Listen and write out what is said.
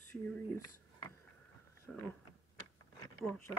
Series. So, watch that.